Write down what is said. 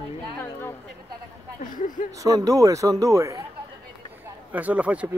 Sono due, sono due. Adesso la faccio più.